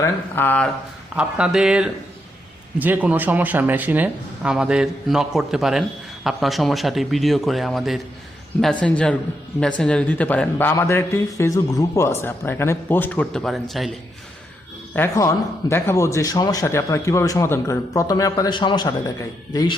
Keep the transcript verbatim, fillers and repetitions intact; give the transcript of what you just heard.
আর আপনাদের যে কোনো সমস্যা মেশিনে আমাদের নক করতে পারেন, আপনার সমস্যাটি ভিডিও করে আমাদের মেসেঞ্জার মেসেঞ্জারে দিতে পারেন, বা আমাদের একটি ফেসবুক গ্রুপও আছে, আপনারা এখানে পোস্ট করতে পারেন চাইলে। এখন দেখাবো যে সমস্যাটি আপনারা কীভাবে সমাধান করেন। প্রথমে আপনাদের সমস্যাটা দেখাই যে এই।